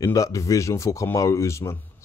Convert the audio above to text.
In that division for Kamaru Usman.